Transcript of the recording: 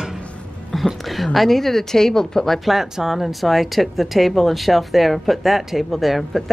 I needed a table to put my plants on, and so I took the table and shelf there and put that table there and put